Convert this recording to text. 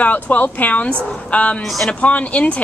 About 12 pounds, and upon intake,